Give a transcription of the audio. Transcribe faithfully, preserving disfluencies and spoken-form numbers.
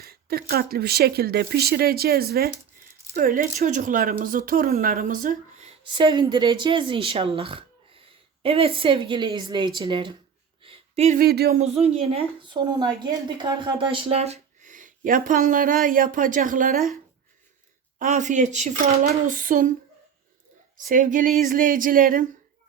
Dikkatli bir şekilde pişireceğiz ve böyle çocuklarımızı, torunlarımızı sevindireceğiz inşallah. Evet sevgili izleyicilerim. Bir videomuzun yine sonuna geldik arkadaşlar. Yapanlara, yapacaklara afiyet, şifalar olsun. Sevgili izleyicilerim.